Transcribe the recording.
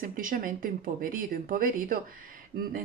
Semplicemente impoverito, impoverito.